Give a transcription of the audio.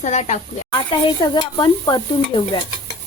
मसाला टाकूया. आता हे सगळं आपण परतून घेऊयात.